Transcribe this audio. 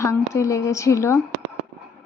ভাঙতে লেগেছিল।